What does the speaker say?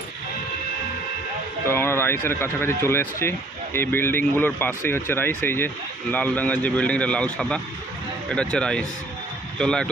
তো আমরা রাইসের কাছাকাছি চলে এসেছি। এই বিল্ডিংগুলোর পাশেই হচ্ছে রাইস। এই যে লাল রঙের যে বিল্ডিংটা, লাল সাদা, এটা হচ্ছে রাইস। চলো একটু।